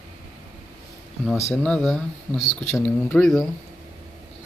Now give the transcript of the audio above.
No hace nada, no se escucha ningún ruido.